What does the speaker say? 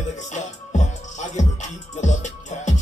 Like a slut. I give her deep, you love it.